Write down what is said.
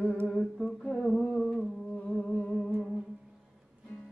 तो कहो।